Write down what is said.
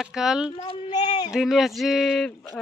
कल दिनेश जी।